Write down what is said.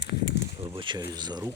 Вибачаюсь за руку.